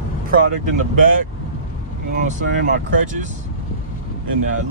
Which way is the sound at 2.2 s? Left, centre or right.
Right.